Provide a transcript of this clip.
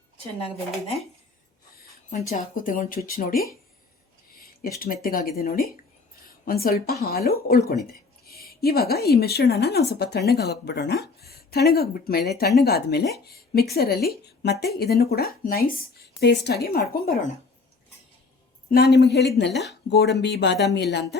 ಚೆನ್ನಾಗಿ ಬೆಂದಿದೆ. ಒಂದು ಚಾಕು ತಗೊಂಡು ಚುಚ್ಚಿ ನೋಡಿ, ಎಷ್ಟು ಮೆತ್ತಗಾಗಿದೆ ನೋಡಿ. ಒಂದು ಸ್ವಲ್ಪ ಹಾಲು ಉಳ್ಕೊಂಡಿದೆ. ಇವಾಗ ಈ ಮಿಶ್ರಣನ ನಾವು ಸ್ವಲ್ಪ ತಣ್ಣಗಾಗಕ್ಕೆ ಬಿಡೋಣ. ತಣ್ಣಗಾಗ್ಬಿಟ್ಮೇಲೆ, ತಣ್ಣಗಾದ ಮೇಲೆ ಮಿಕ್ಸರಲ್ಲಿ ಮತ್ತೆ ಇದನ್ನು ಕೂಡ ನೈಸ್ ಪೇಸ್ಟಾಗಿ ಮಾಡ್ಕೊಂಡು ಬರೋಣ. ನಾನು ನಿಮಗೆ ಹೇಳಿದ್ನಲ್ಲ ಗೋಡಂಬಿ, ಬಾದಾಮಿ ಎಲ್ಲ ಅಂತ.